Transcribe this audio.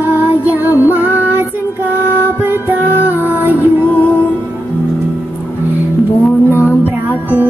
Я матінка питаю, бо нам бракує.